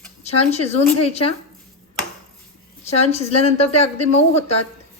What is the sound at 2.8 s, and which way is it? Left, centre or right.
Speech, left.